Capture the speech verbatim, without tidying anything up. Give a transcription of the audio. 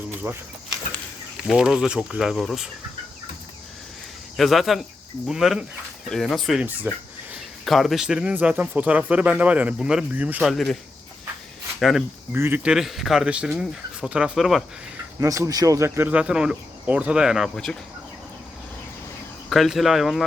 Var. Bu horoz da çok güzel bir horoz. Ya zaten bunların e, nasıl söyleyeyim size? Kardeşlerinin zaten fotoğrafları bende var yani. Bunların büyümüş halleri. Yani büyüdükleri kardeşlerinin fotoğrafları var. Nasıl bir şey olacakları zaten ortada yani apaçık. Kaliteli hayvanlar.